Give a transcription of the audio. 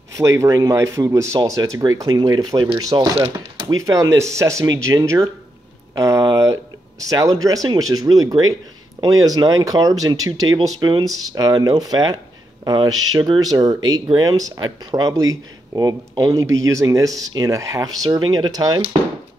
Flavoring my food with salsa. It's a great clean way to flavor your salsa. We found this sesame ginger salad dressing, which is really great. Only has 9 carbs in 2 tablespoons, no fat. Sugars are 8 grams. I probably will only be using this in a half serving at a time.